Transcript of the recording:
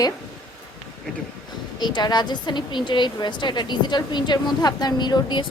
এটা রাজস্থানি প্রিন্টের এই ড্রেসটা, এটা ডিজিটাল প্রিন্টের মধ্যে আপনার মিরর দিয়ে।